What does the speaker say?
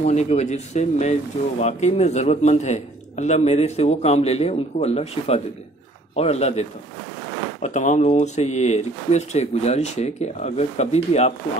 होने की वजह से मैं जो वाकई में ज़रूरतमंद है, अल्लाह मेरे से वो काम ले ले, उनको अल्लाह शिफा दे दे और अल्लाह देता। और तमाम लोगों से ये रिक्वेस्ट है, गुजारिश है कि अगर कभी भी आपको।